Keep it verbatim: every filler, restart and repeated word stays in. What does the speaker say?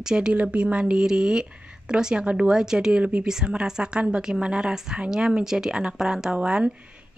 Jadi lebih mandiri. Terus yang kedua, jadi lebih bisa merasakan bagaimana rasanya menjadi anak perantauan.